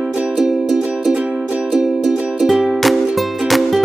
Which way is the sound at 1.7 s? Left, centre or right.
Centre.